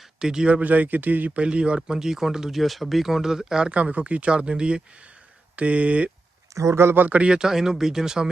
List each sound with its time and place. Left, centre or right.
0.0 s a sound: centre
0.5 s a man's voice: right
1.4 s speech: right
3.7 s speech: right
6.5 s speech: right
6.9 s a man's voice: right
7.2 s speech: centre